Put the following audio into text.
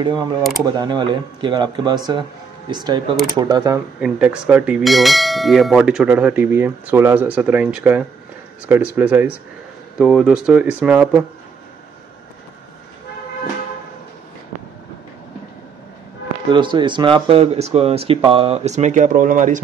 Video में हम लोग आपको बताने वाले हैं कि अगर आपके पास इस टाइप का कोई छोटा सा इंटेक्स का टीवी हो, ये बहुत ही छोटा सा टीवी है, 16-17 इंच का है इसका डिस्प्ले साइज़। तो दोस्तों इसमें आप इसमें क्या प्रॉब्लम आ रही है, इसमें।